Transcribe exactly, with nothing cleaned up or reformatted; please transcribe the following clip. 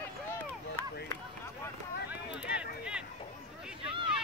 Work, Brady.